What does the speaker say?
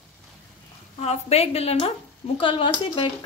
Half packed இல்லைன்னா முக்கால்வாசி back.